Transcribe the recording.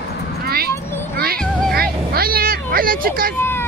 Hola, hola chicos.